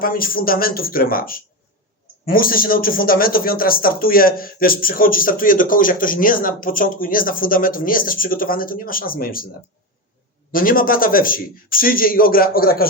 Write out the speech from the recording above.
Pamięć fundamentów, które masz. Mój syn się nauczył fundamentów i on teraz startuje, wiesz, przychodzi, startuje do kogoś, jak ktoś nie zna początku, nie zna fundamentów, nie jest też przygotowany, to nie ma szans z moim synem. No nie ma bata we wsi. Przyjdzie i ogra każdego.